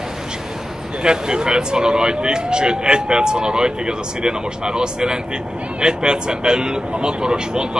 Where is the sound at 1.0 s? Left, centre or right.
Centre.